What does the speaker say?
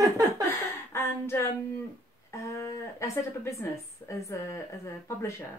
And I set up a business as a publisher.